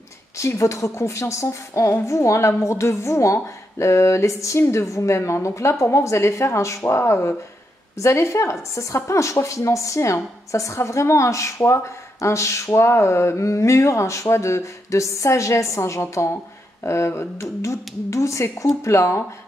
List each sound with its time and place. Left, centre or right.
0.4 s a woman's voice: left